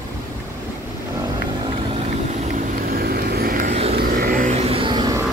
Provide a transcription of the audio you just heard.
(no speech)